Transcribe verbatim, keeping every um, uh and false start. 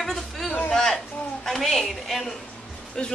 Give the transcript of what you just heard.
The food that I made, and it was